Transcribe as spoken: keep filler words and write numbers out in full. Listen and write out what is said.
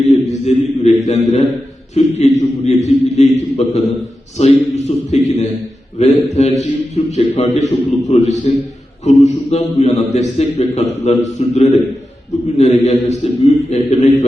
Bizleri yüreklendiren Türkiye Cumhuriyeti Milli Eğitim Bakanı Sayın Yusuf Tekin'e ve Tercihim Türkçe Kardeş Okulu Projesi'nin kuruluşundan bu yana destek ve katkılarını sürdürerek bugünlere gelmesine büyük emek.